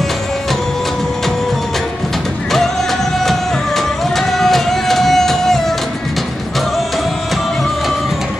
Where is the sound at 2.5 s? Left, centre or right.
Centre.